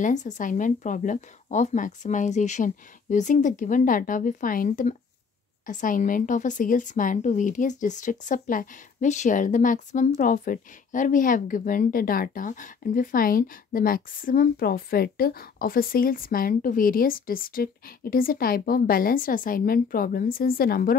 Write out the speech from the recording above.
Balanced assignment problem of maximisation. Using the given data, we find the assignment of a salesman to various district supply which share the maximum profit. Here we have given the data and we find the maximum profit of a salesman to various district. It is a type of balanced assignment problem since the number